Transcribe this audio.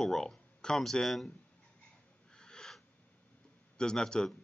Role comes in, doesn't have to.